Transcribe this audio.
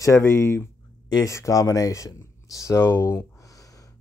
Chevy-ish combination. So